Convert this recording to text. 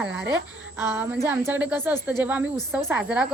घालणार आहे. म्हणजे आमच्याकडे कसं असतं, जेव्हा आम्ही उत्सव साजरा